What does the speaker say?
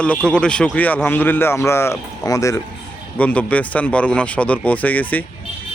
লক্ষ কোটি শুকরিয়া, আলহামদুলিল্লাহ আমরা আমাদের গন্তব্যস্থান বরগুনা সদর পৌঁছে গেছি।